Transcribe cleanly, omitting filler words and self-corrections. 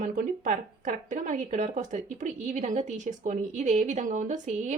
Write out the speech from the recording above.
అనుకోండి, కరెక్ట్గా మనకి ఇక్కడ వరకు వస్తుంది. ఇప్పుడు ఈ విధంగా తీసేసుకొని ఇది ఏ విధంగా ఉందో సేమ్.